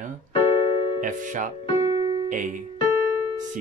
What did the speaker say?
F sharp, A, C.